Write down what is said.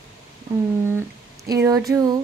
ఈరోజు.